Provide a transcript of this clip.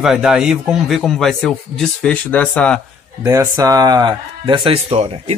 Vai dar aí, vamos ver como vai ser o desfecho dessa história. E